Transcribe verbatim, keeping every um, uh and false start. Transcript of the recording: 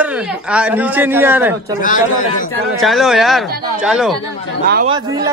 आ, नीचे नहीं आ रहे। चलो चलो चलो यार चलो, आवाज नहीं।